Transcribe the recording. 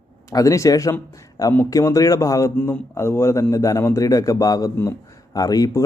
അതിനുശേഷം മുഖ്യമന്ത്രിയുടെ ഭാഗത്തുനിന്നും അതുപോലെ തന്നെ ധനമന്ത്രിയുടെ ഒക്കെ ഭാഗത്തുനിന്നും അറിയിപ്പുകൾ.